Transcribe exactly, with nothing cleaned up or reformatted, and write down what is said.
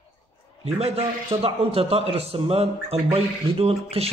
لماذا تضع أنثى طائر السمان البيض بدون قشرة؟